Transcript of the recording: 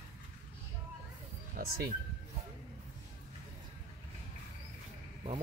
Así. Vamos.